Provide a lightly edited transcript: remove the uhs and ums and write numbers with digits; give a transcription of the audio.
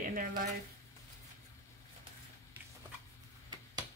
In their life.